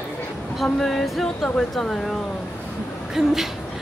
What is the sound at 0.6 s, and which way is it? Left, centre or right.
Speech, centre.